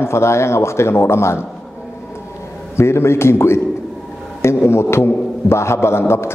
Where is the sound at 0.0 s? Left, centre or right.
Left.